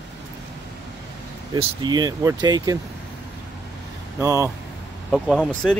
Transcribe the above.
This is the unit we're taking. No, Oklahoma City.